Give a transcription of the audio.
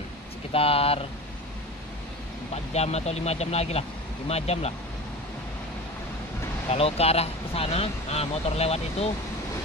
Sekitar 4 jam atau 5 jam lagi lah. 5 jam lah. Kalau ke arah ke sana, nah, motor lewat itu.